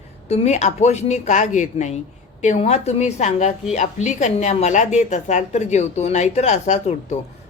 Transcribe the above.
तुम्ही आपोषणी का घेत नाही? तेव्हा तुम्ही सांगा की आपली कन्या मला देत असाल तर जेवतो, नाहीतर असाच उठतो.